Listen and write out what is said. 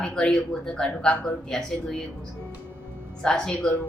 કરી શકું તો ઘરનું કામ કરું, ભેંસે દોઈ શકું છું, સાસે કરું.